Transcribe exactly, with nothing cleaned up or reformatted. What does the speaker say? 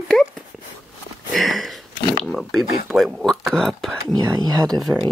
Up. My baby boy woke up. Yeah, he had a very